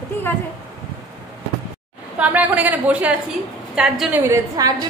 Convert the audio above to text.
ঠিক আছে। তো আমরা এখন এখানে বসে আছি চারজনে মিলে, চারজন।